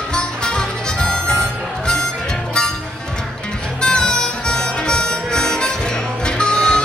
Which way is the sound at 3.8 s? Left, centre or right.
Centre.